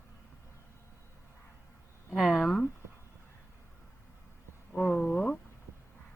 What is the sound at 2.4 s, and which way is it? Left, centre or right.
Speech, centre.